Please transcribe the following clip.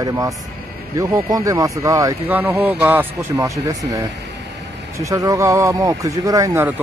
れます。両方混んでますが、駅側の方が少しマシですね。駐車場側はもう9時ぐらいになると。